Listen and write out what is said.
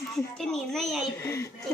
Kanina jeg.